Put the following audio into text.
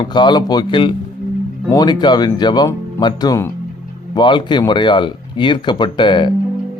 காலப்போக்கில் மோனிகாவின் ஜெபம் மற்றும் வாழ்க்கை முறையால் ஈர்க்கப்பட்ட.